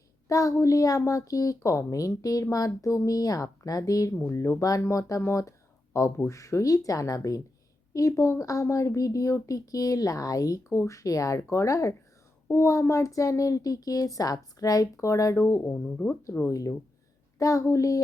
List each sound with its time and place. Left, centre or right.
0.3 s speech: left
4.1 s speech: left
10.7 s speech: left
15.7 s speech: centre
16.4 s speech: left